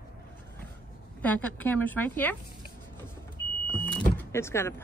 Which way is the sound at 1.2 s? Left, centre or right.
Centre.